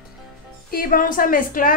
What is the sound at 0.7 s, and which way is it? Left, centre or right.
Speech, left.